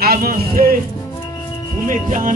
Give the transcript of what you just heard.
Avanse pou mete an.